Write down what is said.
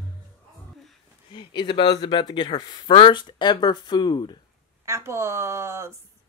Isabella's about to get her first ever food. Apples.